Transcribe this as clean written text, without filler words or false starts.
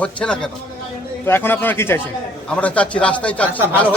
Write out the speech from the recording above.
হচ্ছে না কেন? তো এখন আপনারা কি চাইছেন? আমরা চাচ্ছি রাস্তায় চাচ্ছি ভালো।